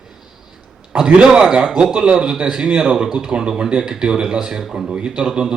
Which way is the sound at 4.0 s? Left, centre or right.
Right.